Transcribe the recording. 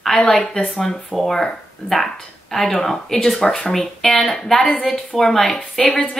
I like this one for that. I don't know, it just works for me. And that is it for my favorites.